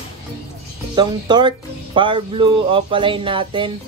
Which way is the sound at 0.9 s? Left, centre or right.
Centre.